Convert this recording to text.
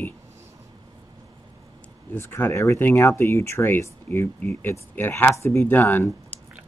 Just cut everything out that you traced. It has to be done.